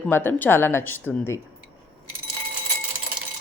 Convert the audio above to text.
మాత్రం చాలా నచ్చుతుంది.